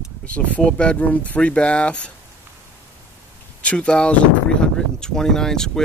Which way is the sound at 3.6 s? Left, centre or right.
Centre.